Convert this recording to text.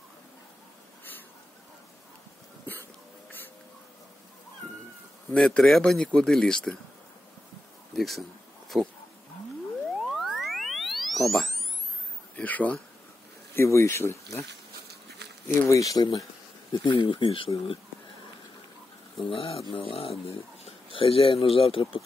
Не треба нікуди лізти. Діксон. Фу. Оба. І що? І вийшли, да? І вийшли ми. І вийшли ми. Ладно, ладно. Хазяїну завтра.